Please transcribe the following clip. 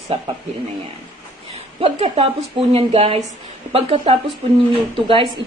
Sa papel na yan. Pagkatapos po niyan guys, pagkatapos po ninyo ito guys,